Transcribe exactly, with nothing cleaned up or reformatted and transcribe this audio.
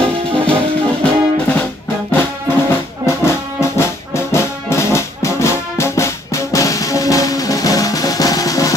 (no speech)